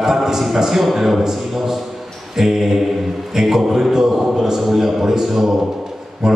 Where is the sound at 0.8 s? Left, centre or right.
Centre.